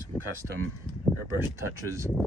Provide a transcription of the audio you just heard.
Some custom airbrush touches.